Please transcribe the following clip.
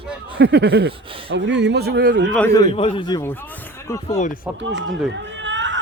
아, 우리는 이 맛으로 해야지. 이 맛으로 이 맛이지 뭐. 골키퍼가 어디 밥 뛰고 싶은데.